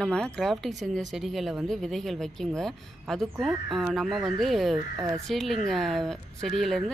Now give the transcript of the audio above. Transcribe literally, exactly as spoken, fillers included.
நம்ம கிராஃப்டிங் செஞ்ச செடிகளை வந்து விதைகள் வைக்குங்க. அதுக்கும் நம்ம வந்து சீட்லிங் செடியிலேருந்து.